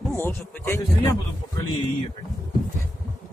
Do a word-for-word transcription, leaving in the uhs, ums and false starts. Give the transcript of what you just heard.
Ну, может быть, я не А если я знаю. буду по колее ехать?